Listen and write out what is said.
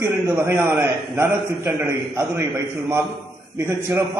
2 வகையான நலத்திட்டங்களை அதிரை பைத்துல் மால் மிகச் சிறப்பாக.